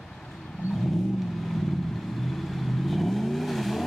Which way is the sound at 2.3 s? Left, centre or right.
Centre.